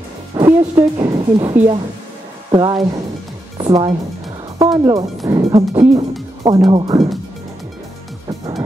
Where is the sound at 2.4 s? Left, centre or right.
Centre.